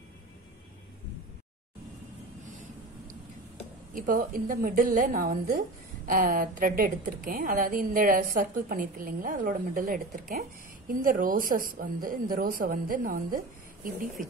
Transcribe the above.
இப்போ இந்த மிடில் நான் வந்து த்ரெட் எடுத்திருக்கேன். அதாவது இந்த சர்க்கிள் பண்ணியிருக்கேன் இல்லைங்களா, அதோட மிடில் எடுத்திருக்கேன். இந்த ரோசஸ் வந்து இந்த ரோஸை வந்து நான் வந்து இப்படி ஃபிக்ஸ்.